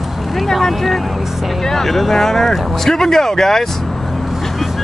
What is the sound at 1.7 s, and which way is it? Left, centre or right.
Speech, centre.